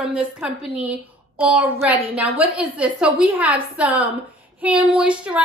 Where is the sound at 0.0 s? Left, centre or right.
Centre.